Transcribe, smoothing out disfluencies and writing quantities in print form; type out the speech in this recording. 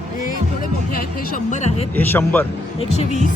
हे थोडे मोठे आहेत, हे 100 आहेत. हे 100. 120.